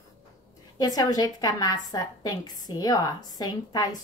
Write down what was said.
Esse é o jeito que a massa tem que ser, ó, sem tá.